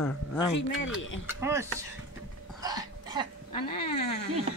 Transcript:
Al. Meri. Hoş. Ana.